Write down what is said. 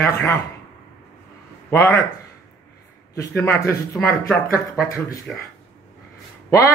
खड़ा हूं, वो औरत जिसके माथे से तुम्हारे चौखट का पत्थर घिस गया, वो।